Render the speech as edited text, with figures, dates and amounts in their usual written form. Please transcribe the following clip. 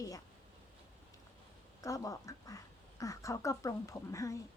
ก็บอกว่าเขาก็ปลงผมให้